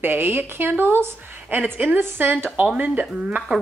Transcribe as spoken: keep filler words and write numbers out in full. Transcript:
Bay Candles, and it's in the scent Almond Macaron.